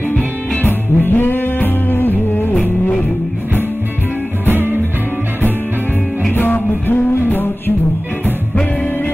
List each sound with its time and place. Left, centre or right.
0.6 s music: left
4.5 s music: right
6.3 s music: left